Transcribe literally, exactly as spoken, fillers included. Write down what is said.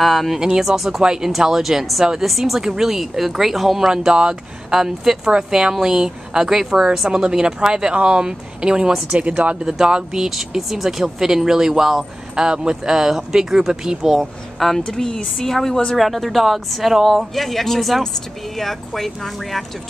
Um, and he is also quite intelligent. So this seems like a really a great home run dog, um, fit for a family, uh, great for someone living in a private home, anyone who wants to take a dog to the dog beach. It seems like he'll fit in really well um, with a big group of people. Um, did we see how he was around other dogs at all? Yeah, he actually seems to be uh, quite non-reactive.